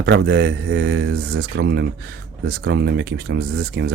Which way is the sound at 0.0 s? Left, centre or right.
Right.